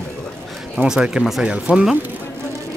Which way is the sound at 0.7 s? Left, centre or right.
Centre.